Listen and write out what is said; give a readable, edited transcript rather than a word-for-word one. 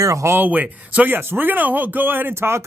Hallway. So yes, we're gonna go ahead and talk